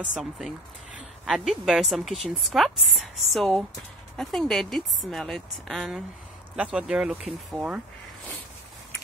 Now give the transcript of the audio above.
Something. I did bury some kitchen scraps, so I think they did smell it, and that's what they're looking for.